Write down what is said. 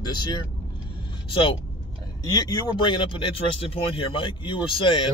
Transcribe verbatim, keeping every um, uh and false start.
This year. So you, you were bringing up an interesting point here, Mike. You were saying.